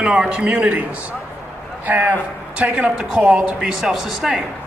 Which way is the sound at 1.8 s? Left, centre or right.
Right.